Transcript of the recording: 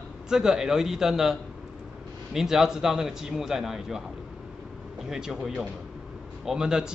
这个 LED 灯呢，您只要知道那个积木在哪里就好了，因为就会用了。我们的。